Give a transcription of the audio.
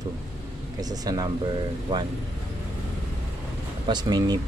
2 kaysa sa number 1. Tapos may nip.